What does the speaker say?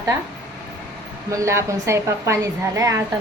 आता म्हणलं आपण स्वयंपाक पाणी झालाय आता.